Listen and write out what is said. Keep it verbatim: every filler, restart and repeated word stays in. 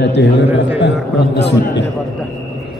Түһүгэр бырахта уонна барда.